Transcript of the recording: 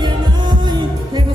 (no speech)